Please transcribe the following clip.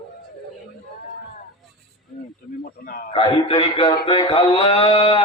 काहीतरी करतोय खाल्लं.